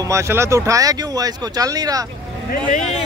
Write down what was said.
माशाल्लाह। तो उठाया क्यों हुआ इसको, चल नहीं रहा? नहीं।